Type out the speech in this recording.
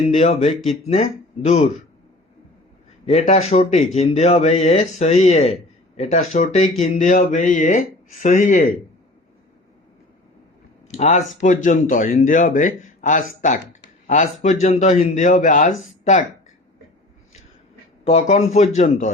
হিন্দি হবে কিতনে দূর। এটা সঠিক হিন্দি হবে এ সহি এ। এটা সঠিক হিন্দি হবে এ সহি এ। আজ পর্যন্ত হিন্দি হবে আজ তাক। আজ পর্যন্ত হিন্দি হবে আজ তাক। তখন পর্যন্ত।